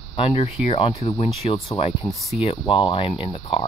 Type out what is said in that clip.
under here onto the windshield so I can see it while I'm in the car.